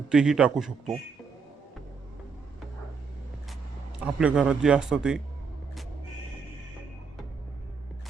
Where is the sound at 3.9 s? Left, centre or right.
Centre.